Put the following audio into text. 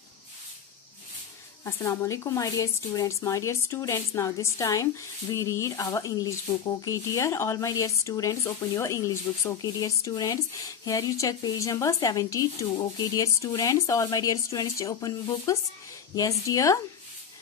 Assalamu alaikum, my dear students. My dear students, now this time we read our English book. Okay dear, all my dear students, open your English books. Okay dear students, here you check page number 72. Okay dear students, all my dear students, open books. Yes dear.